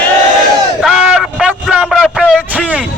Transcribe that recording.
তার বদলা আমরা পেয়েছি।